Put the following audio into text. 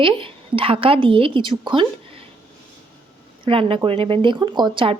ঢাকা দিয়ে কিছুক্ষণ রান্না করে নেবেন। দেখুন চার।